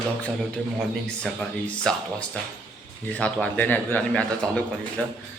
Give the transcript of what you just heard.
Blog चालू होते morning सकाळी 7 वाजता, म्हणजे 7 वाजले नाही अजून आणि मी आता चालू कॉलेजला.